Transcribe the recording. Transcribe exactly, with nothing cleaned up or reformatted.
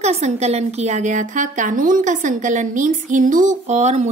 का संकलन किया गया था। कानून का संकलन मीन्स हिंदू और।